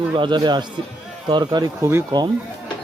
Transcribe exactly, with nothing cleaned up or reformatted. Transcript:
বাজারে আসছি, তরকারি খুবই কম।